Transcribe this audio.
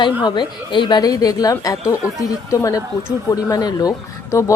Time হবে, এইবারেই দেখলাম এত অতিরিক্ত মানে প্রচুর পরিমাণে লোক। তো।